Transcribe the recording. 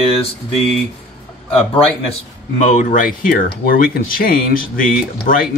Is the brightness mode right here, where we can change the brightness.